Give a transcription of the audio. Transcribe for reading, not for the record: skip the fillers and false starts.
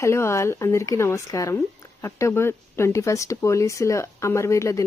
Hello all, అందరికీ నమస్కారం. October 21 పోలీసుల అమరవీరుల.